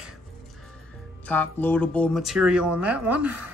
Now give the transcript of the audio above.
Top loadable material on that one.